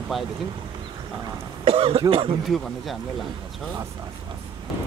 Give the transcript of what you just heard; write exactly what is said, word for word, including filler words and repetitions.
पाएदेखि हुन्थ्यो हुन्थ्यो भन्ने चाहिँ हामीलाई लागेको छ। हस् हस् हस्।